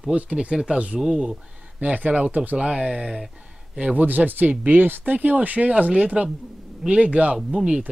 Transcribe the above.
Depois, que nem Caneta Azul, né, aquela outra, sei lá, Vou Deixar de Ser Besta, até que eu achei as letras legal, bonita.